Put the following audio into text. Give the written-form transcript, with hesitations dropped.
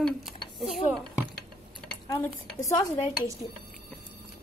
The sauce is very tasty.